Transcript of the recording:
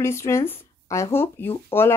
Students, I hope you all